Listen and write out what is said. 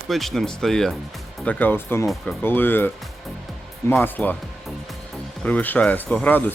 Небезпечним стає така установка, коли масло превишає 100 градусів.